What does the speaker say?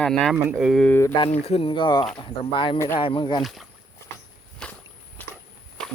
น้ำมันดันขึ้นก็ระบายไม่ได้เหมือนกัน